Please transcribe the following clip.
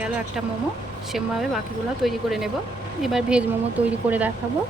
গেল একটা মোমো, সেমভাবে বাকিগুলো তৈরি করে নেব। এবার ভেজ মোমো তৈরি করে দেখাবো।